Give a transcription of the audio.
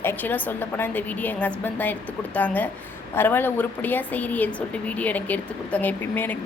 ஆக்சுவலாக சொல்லப்போனால் இந்த வீடியோ எங்கள் ஹஸ்பண்ட் தான் எடுத்து கொடுத்தாங்க. பரவாயில்ல, உருப்படியாக செய்கிறியேன்னு சொல்லிட்டு வீடியோ எனக்கு எடுத்து கொடுத்தாங்க. எப்பயுமே எனக்கு.